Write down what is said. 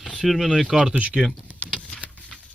З фірменної карточки.